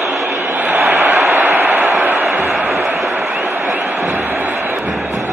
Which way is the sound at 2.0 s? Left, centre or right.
Right.